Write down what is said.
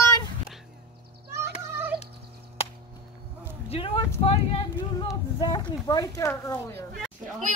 Do you know what's funny, Em? You looked exactly right there earlier. We